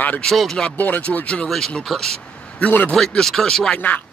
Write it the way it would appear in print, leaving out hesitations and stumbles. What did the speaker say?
Now, the children are born into a generational curse. We want to break this curse right now.